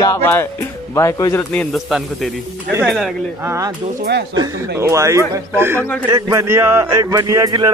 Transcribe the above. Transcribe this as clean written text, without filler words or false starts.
भाई भाई कोई जरूरत नहीं हिंदुस्तान को तेरी। हाँ 200 है, 100 तुम भाई। एक बनिया की।